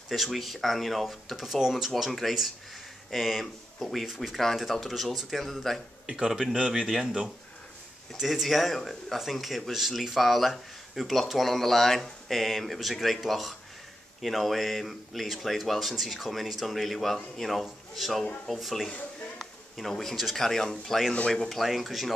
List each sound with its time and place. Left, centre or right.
0.1 s speech: centre
6.0 s speech: centre
8.2 s speech: centre